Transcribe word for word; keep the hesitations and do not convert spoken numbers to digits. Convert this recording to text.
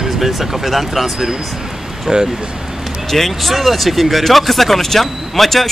Melisa Kafe'den transferimiz. Çok Evet. iyiydi. Cenk. Şunu da çekin garip. Çok kısa konuşacağım. Maça.